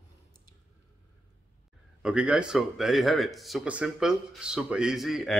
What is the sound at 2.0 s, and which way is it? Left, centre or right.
Speech, centre.